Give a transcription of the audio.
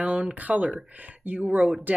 Color. You wrote